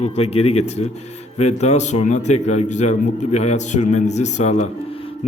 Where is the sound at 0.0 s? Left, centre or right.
Left.